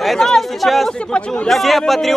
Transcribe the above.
Это что сейчас все патриоты.